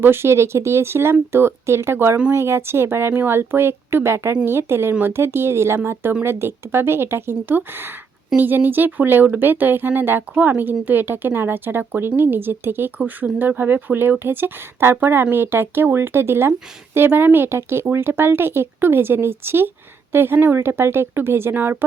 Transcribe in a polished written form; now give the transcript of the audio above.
বসিয়ে রেখে দিয়েছিলাম। তো তেলটা গরম হয়ে গেছে, এবার আমি অল্প একটু ব্যাটার নিয়ে তেলের মধ্যে দিয়ে দিলাম। আর তোমরা দেখতে পাবে এটা কিন্তু নিজে নিজেই ফুলে উঠবে। তো এখানে দেখো আমি কিন্তু এটাকে নাড়াচাড়া করিনি, নিজের থেকেই খুব সুন্দরভাবে ফুলে উঠেছে। তারপর আমি এটাকে উল্টে দিলাম। তো এবার আমি এটাকে উল্টে পাল্টে একটু ভেজে নিচ্ছি। তো এখানে উল্টে পাল্টে একটু ভেজে নেওয়ার পর।